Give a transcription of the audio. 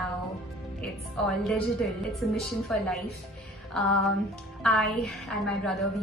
Now it's all digital. It's a mission for life. I and my brother, we